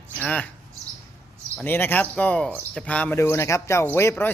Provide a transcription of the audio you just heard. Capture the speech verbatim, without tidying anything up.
อ่ะ วันนี้นะครับก็จะพามาดูนะครับเจ้าเวฟร้อย